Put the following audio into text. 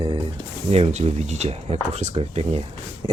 Nie wiem, czy wy widzicie, jak to wszystko jest pięknie.